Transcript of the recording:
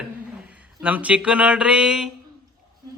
ನಮ್ ಚಿಕ್ಕು ನೋಡ್ರಿ.